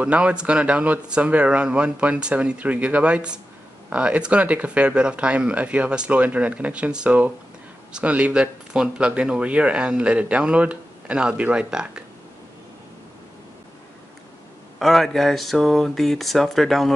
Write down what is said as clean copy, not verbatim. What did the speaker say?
Now it's gonna download somewhere around 1.73 gigabytes. It's gonna take a fair bit of time if you have a slow internet connection, so I'm just gonna leave that phone plugged in over here and let it download, and I'll be right back. Alright guys, so the software download